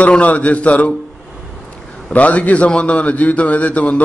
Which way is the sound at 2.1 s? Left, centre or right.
Left.